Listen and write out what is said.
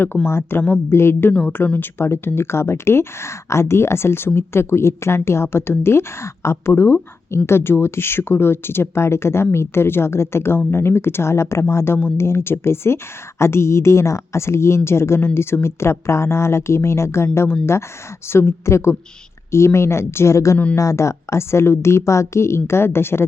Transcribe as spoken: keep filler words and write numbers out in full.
మాత్రము బ్లడ్ నోట్లో నుంచి పడుతుంది కాబట్టి అది అసలు సుమిత్రకు ఎట్లాంటి ఆపతుంది. అప్పుడు ఇంకా జ్యోతిష్కుడు వచ్చి చెప్పాడు కదా, మీ ఇద్దరు జాగ్రత్తగా ఉండండి, మీకు చాలా ప్రమాదం ఉంది అని చెప్పేసి. అది ఇదేనా? అసలు ఏం జరగనుంది? సుమిత్ర ప్రాణాలకు ఏమైనా గండం ఉందా? సుమిత్రకు ఏమైనా జరగనున్నదా? అసలు దీపాకి ఇంకా దశరథ.